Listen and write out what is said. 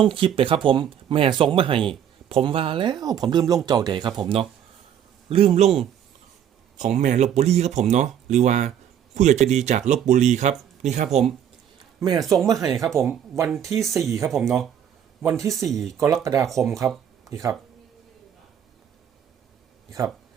งคลิปไปครับผมแม่ส่งมาให้ผมว่าแล้วผมลืมลงเจ้าใดครับผมเนาะ ลืมลง ของแม่ลพบุรีครับผมเนาะหรือว่าผู้ใหญ่ใจดีจากลพบุรีครับนี่ครับผม แม่ส่งมาให้ครับผมวันที่4ครับผมเนาะ วันที่4กรกฎาคมครับนี่ครับ นี่ครับ